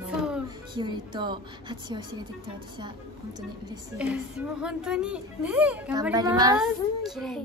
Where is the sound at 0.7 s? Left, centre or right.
Centre.